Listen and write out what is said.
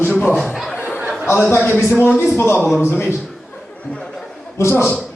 Дуже прошу. Але так, якби ся молоді сподобало, розумієш? Ну що ж,